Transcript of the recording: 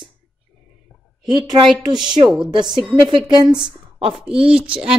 He tried to show the significance of each and